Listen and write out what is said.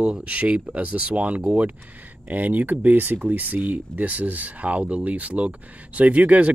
Shape as the Swangourd, and you could basically see this is how the leaves look. So if you guys are